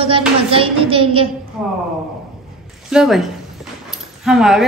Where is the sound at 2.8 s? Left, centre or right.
Centre.